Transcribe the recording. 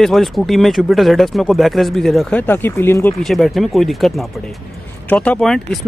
इस वाली स्कूटी में जुपिटर ZX में आपको बैक रेस्ट भी दे रखा है ताकि पिलियन को पीछे बैठने में कोई दिक्कत ना पड़े। चौथा पॉइंट, इसमें।